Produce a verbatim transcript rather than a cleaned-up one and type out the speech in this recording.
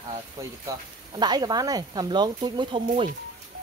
ស្ពៃចកោះ ដាក់អីក៏បានដែរ ថាម្លងទូចមួយធំមួយ។